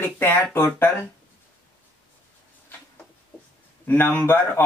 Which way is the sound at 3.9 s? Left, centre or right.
Left.